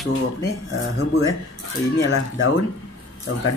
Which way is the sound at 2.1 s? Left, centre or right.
Left.